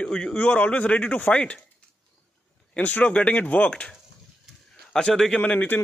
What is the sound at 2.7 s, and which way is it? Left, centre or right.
A man's voice, left.